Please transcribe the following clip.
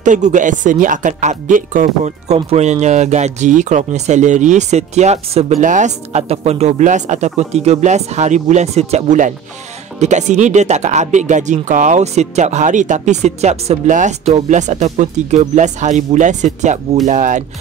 Google AdSense ni akan update korang punya gaji, korang punya salary setiap 11 ataupun 12 ataupun 13 hari bulan setiap bulan. Dekat sini dia tak akan update gaji kau setiap hari, tapi setiap 11, 12 ataupun 13 hari bulan setiap bulan.